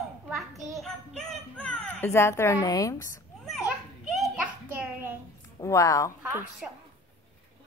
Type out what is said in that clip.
Rocky. Is that their names? Yeah, that's their names. Wow. Partial.